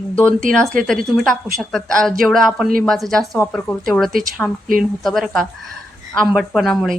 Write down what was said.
2-3 असले तरी तुम्ही टाकू शकता. जेवढं आपण लिंबाचा जास्त वापर करू तेवढं ते छान क्लीन होतं बरं का आंबटपणामुळे.